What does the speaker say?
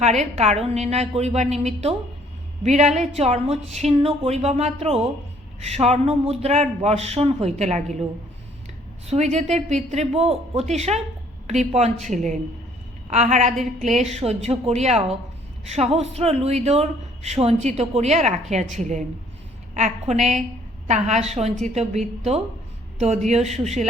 হারের কারণ নির্ণয় করিবার নিমিত্ত বিড়ালের চর্ম ছিন্ন করিবা মাত্র স্বর্ণ মুদ্রার বর্ষণ হইতে লাগিল। সুইজেতের পিতৃব্য অতিশয় কৃপণ ছিলেন। আহারাদির ক্লেশ সহ্য করিয়াও সহস্র লুইদর সঞ্চিত করিয়া রাখিয়াছিলেন। এক্ষণে তাহার সঞ্চিত বিত্ত তদীয় সুশীলা।